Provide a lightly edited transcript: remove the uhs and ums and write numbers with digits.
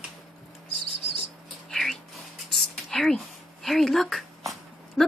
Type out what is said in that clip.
Harry, psst, Harry, Harry, look. Look.